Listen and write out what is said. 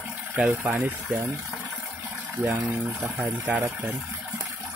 galvanis dan yang tahan karat dan.